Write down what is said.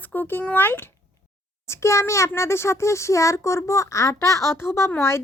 Cooking world. আজকে আমি আপনাদের সাথে শেয়ার করব আটা অথবা ময়দা।